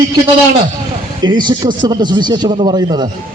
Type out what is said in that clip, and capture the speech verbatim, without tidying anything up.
ക്കുന്നതാണ് യേശുക്രിസ്തുവിന്റെ സുവിശേഷം എന്ന് പറയുന്നത്.